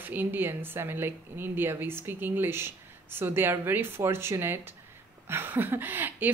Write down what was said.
Indians, I mean, like in India we speak English, so they are very fortunate. If